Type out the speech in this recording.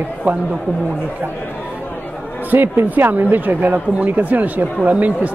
quando comunica. Se pensiamo invece che la comunicazione sia puramente